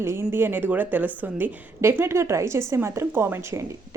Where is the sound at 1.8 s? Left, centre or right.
Right.